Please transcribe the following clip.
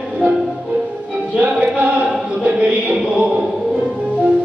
Ya que tanto te he querido.